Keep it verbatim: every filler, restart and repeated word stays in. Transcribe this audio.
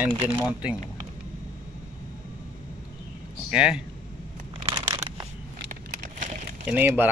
Engine mounting. Oke. Ini barang.